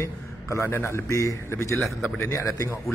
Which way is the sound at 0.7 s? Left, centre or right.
Left.